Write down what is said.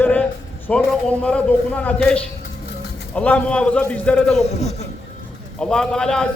Sonra onlara dokunan ateş, Allah muhafaza bizlere de dokunur. Allah Teala.